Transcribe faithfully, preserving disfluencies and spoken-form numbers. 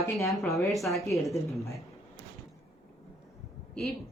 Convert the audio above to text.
ഞാൻ ഫ്ലവേഴ്സ് ആക്കി എടുത്തിട്ടുണ്ട്. ഈ.